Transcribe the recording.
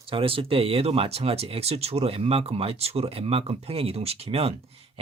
자, 그랬을 때 얘도 마찬가지 x축으로 m만큼 y축으로 m만큼 평행 이동시키면.